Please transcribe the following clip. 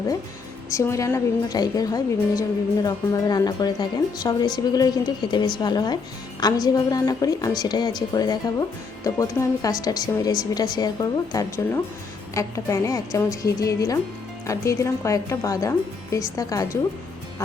সেমই রান্না বিভিন্ন টাইপের হয়, বিভিন্নজন বিভিন্ন রকমভাবে রান্না করে থাকেন। সব রেসিপিগুলোই কিন্তু খেতে বেশ ভালো হয়। আমি যেভাবে রান্না করি আমি সেটাই আজকে করে দেখাবো। তো প্রথমে আমি কাস্টার্ড সেমই রেসিপিটা শেয়ার করব। তার জন্য একটা প্যানে এক চামচ ঘি দিয়ে দিলাম, আর দিয়ে দিলাম কয়েকটা বাদাম, পেস্তা, কাজু।